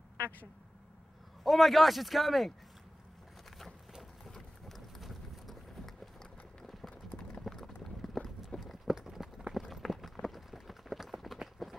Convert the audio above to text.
Action. Oh my gosh, it's coming!